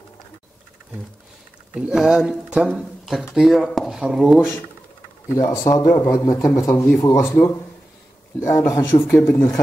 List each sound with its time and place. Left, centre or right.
1.7 s speech: centre
5.5 s speech: left